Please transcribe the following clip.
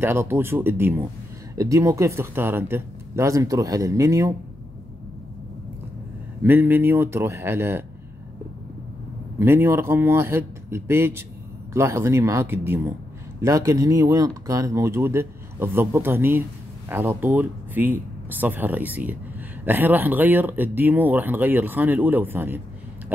على طول شو ال demo. ال demo كيف تختار انت؟ لازم تروح على المنيو، من المنيو تروح على منيو رقم 1 ال page، تلاحظ هني معاك ال demo، لكن هني وين كانت موجودة؟ تضبطها هني على طول في الصفحة الرئيسية. الحين راح نغير ال demo وراح نغير الخانة الأولى والثانية.